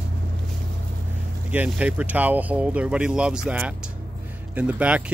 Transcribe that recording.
Again, paper towel hold, everybody loves that. In the back